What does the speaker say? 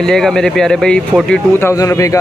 मिलेगा मेरे प्यारे भाई 42,000 रुपये का।